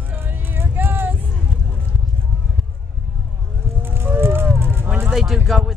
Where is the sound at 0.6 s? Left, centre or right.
Right.